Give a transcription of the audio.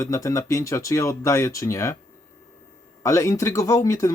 Na te napięcia, czy ja oddaję, czy nie. Ale intrygował mnie ten